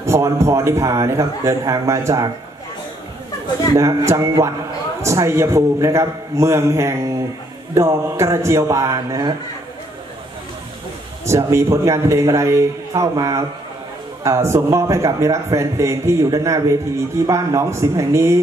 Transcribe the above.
พรพรนิภานะครับเดินทางมาจาก นะจังหวัดชัยภูมินะครับเมืองแห่งดอกกระเจียวบานนะฮะ จะมีผลงานเพลงอะไรเข้ามา ส่งมอบให้กับมิรักแฟนเพลงที่อยู่ด้านหน้าเวทีที่บ้านหนองสิมแห่งนี้